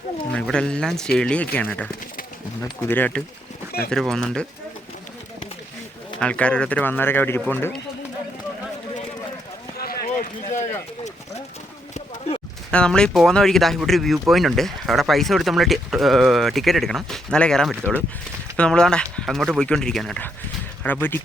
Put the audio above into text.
ഇവിടെ എല്ലാം ചെളിയൊക്കെയാണ് കേട്ടോ. നമ്മുടെ കുതിരയായിട്ട് ഓരോരുത്തർ പോകുന്നുണ്ട്. ആൾക്കാരോരുത്തർ വന്നവരൊക്കെ അവിടെ ഇരിപ്പുണ്ട്. നമ്മൾ ഈ പോകുന്ന വഴിക്ക് ദാ ഇവിടെ ഒരു വ്യൂ പോയിന്റ് ഉണ്ട്. അവിടെ പൈസ കൊടുത്ത് നമ്മൾ ടിക്കറ്റ് എടുക്കണം, എന്നാലേ കയറാൻ പറ്റത്തുള്ളൂ. അപ്പോൾ നമ്മൾ ദാണ്ടെ അങ്ങോട്ട് പോയിക്കൊണ്ടിരിക്കുകയാണ് കേട്ടോ. അവിടെ പോയി.